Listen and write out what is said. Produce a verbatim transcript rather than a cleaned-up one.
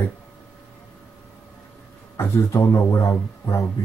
I just don't know what I what I would be.